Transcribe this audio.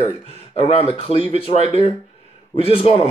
Area, around the cleavage right there. We're just going to